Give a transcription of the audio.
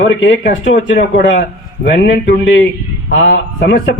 ఎవరికి ఏ కష్టం వచ్చినా కూడా వెన్నంటుండి ఆ సమస్య.